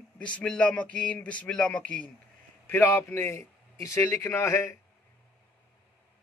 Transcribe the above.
बिस्मिल्लाह मकीन, बिस्मिल्लाह मकीन। फिर आपने इसे लिखना है।